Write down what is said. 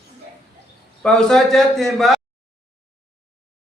पावसाच्या थेंबा.